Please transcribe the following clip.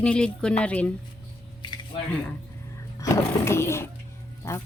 Nilid ko na rin. Okay.